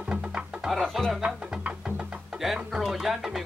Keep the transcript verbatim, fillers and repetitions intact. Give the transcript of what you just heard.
Arrazola Hernández. Ya enrollami mi.